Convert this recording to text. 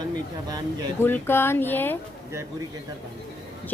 मीठा पान, गुलकंद, ये? जयपुरी केसर पान.